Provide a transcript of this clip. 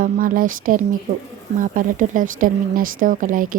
మా life style మీకు, మా పల్లెటూరు లైఫ్ స్టైల్ మీకు నచ్చితే ఒక లైక్.